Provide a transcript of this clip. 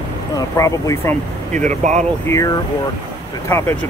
Probably from either the bottle here or the top edge of